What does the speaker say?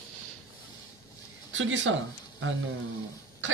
次さ、